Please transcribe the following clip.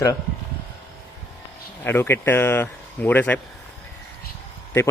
Advocate More साहेब ते पण.